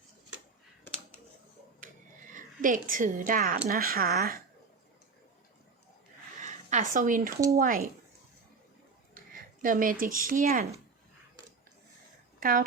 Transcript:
เด็กถือดาบนะคะ อัศวินถ้วย The Magician เก้า